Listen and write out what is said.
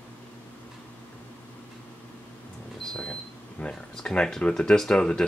Wait a second. There, it's connected with the disto. The